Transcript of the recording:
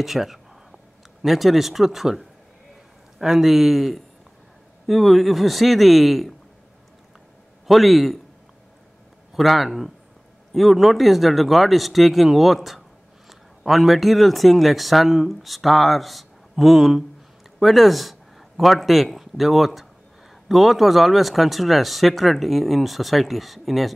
Nature. Nature is truthful. And if you see the Holy Quran, you would notice that the God is taking oath on material things like sun, stars, moon. Where does God take the oath? The oath was always considered as sacred in societies, in